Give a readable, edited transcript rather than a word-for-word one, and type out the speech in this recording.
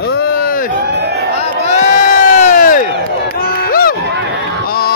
เฮ้ย ไป